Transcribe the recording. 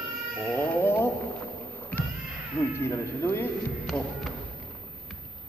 Oh. Lui tira verso lui. Oh.